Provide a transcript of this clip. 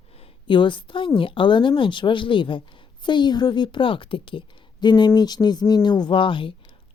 І останнє, але не менш важливе, це ігрові практики, динамічні зміни уваги.